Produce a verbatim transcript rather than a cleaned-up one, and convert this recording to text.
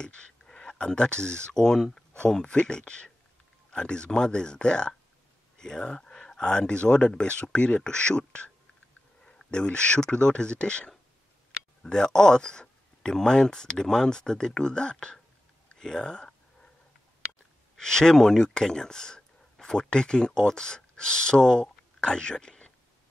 And that is his own home village, and his mother is there, yeah, and is ordered by superior to shoot. They will shoot without hesitation. Their oath demands demands that they do that. Yeah. Shame on you Kenyans for taking oaths so casually.